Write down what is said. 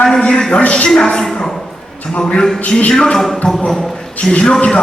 하나님 일을 열심히 할 수 있도록 정말 우리는 진실로 돕고 진실로 기도.